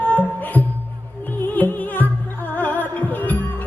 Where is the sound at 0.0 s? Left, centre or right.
Left.